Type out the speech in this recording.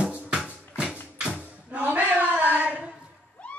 No me va a dar.